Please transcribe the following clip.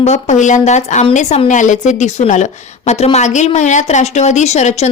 पहिल्यांदाच आमने सामने आल्याचे दिसून आलं. मात्र मागील महिन्यात राष्ट्रवादी शरदचंद्र.